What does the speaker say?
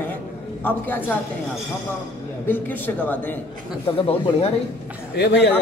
अब क्या चाहते हैं आप, हम बिलकिस से गवा दें? तब तो बहुत बढ़िया रही। ए भैया।